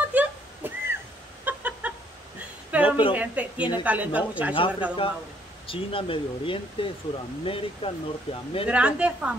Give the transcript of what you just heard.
Pero mi gente tiene talento el muchacho, ¿verdad, don Mauro? China, Medio Oriente, Sudamérica, Norteamérica. Grandes famosos.